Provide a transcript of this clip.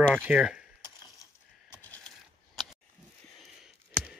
Rock here.